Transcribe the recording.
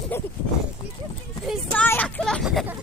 Hızlı ayaklar.